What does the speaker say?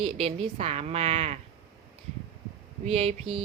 เด่นที่ 3 มา VIP